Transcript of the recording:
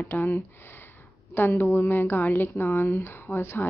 Mutton, तंदूर में garlic नान और सारे।